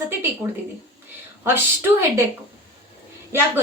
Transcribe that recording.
ಸತಿ ಟೀ ಕುಡ್ದಿದ್ದೀನಿ, ಅಷ್ಟು ಹೆಡ್ಡೇಕು. ಯಾಕೆ?